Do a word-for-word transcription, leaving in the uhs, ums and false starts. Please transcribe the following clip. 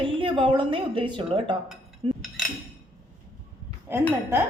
വലിയ ബൗളെന്നേ ഉദ്ദേശിച്ചുള്ളൂ കേട്ടോ. എന്നിട്ട്.